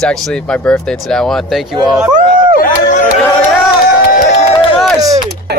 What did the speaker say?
It's actually my birthday today. I want to thank you all. Thank you very much.